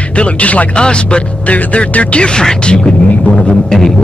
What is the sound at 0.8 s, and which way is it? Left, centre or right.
Speech, left.